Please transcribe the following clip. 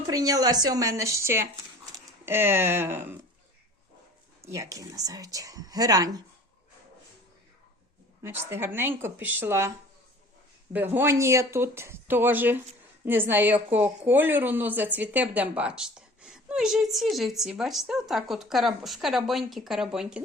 Прийнялася у мене ще, як її називають? Герань. Бачите, гарненько пішла бегонія тут теж. Не знаю, якого кольору, але зацвіте, будемо бачити. Ну і живці, живці, бачите, отак от шкарабоньки, карабоньки.